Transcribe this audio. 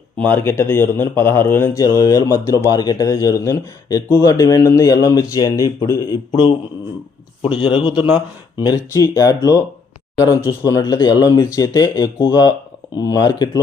Market అయితే జరుగుతుంది. 16,000 నుంచి 20,000 మధ్యలో మార్కెట్ అయితే జరుగుతుంది. ఎక్కువగా డిమాండ్ ఉంది ఎల్లో మిర్చి అండి. ఇప్పుడు జరుగుతున్న మిర్చి యార్డ్లో ప్రకారం చూసుకున్నట్లయితే ఎల్లో మిర్చి అయితే ఎక్కువగా మార్కెట్లో.